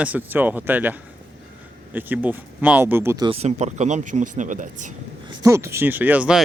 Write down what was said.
З цього готеля, який мав би бути за цим парканом, чомусь не ведеться. Ну, точніше, я знаю.